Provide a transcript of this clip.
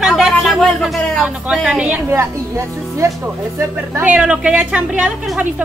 Ahora la vuelvo a querer a usted. Mira, y eso es cierto, eso es verdad. Pero lo que ella ha chambreado es que los ha visto.